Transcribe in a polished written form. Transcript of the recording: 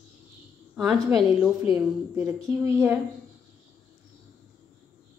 आंच मैंने low flame पे रखी हुई है।